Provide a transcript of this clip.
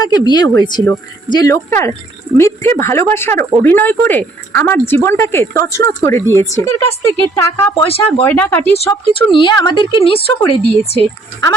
আগে বিয়ে হয়েছিল, যে লোকটার মিথ্যে ভালোবাসার অভিনয় করে আমার জীবনটাকে তছনছ করে দিয়েছে। এদের কাছ থেকে টাকা পয়সা গয়নাকাটি সব কিছু নিয়ে আমাদেরকে নিঃস্ব করে দিয়েছে।